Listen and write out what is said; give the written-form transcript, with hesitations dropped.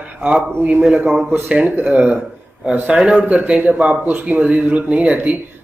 आप email account को sign out करते हैं जब आपको उसकी मज़ीद ज़रूरत नहीं रहती।